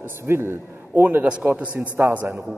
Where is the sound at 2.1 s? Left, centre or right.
Right.